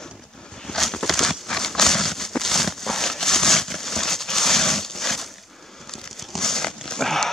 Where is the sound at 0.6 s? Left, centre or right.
Centre.